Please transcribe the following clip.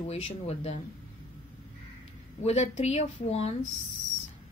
Situation with them. With the Three of Wands.